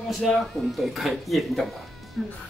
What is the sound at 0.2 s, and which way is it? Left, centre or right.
Speech, centre.